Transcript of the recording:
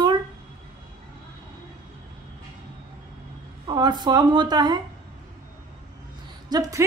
और फर्म होता है। जब